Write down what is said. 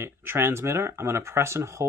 Transmitter, I'm going to press and hold.